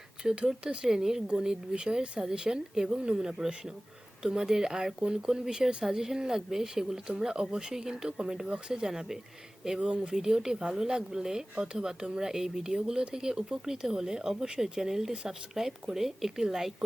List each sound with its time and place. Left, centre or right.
0.2 s speech: centre
9.7 s speech: right
10.2 s speech: centre